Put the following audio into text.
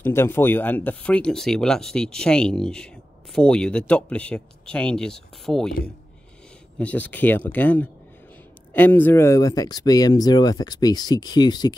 Been done for you, and the frequency will actually change for you. The Doppler shift changes for you. Let's just key up again. M0FXB, M0FXB, CQ, CQ.